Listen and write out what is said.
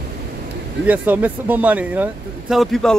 Yes, so Mr. Momani, you know, tell the people a